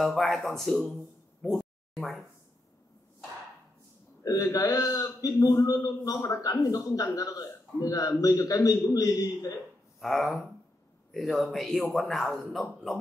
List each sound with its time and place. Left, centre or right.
0.0 s speech: centre
4.2 s a man's voice: left
9.9 s speech: centre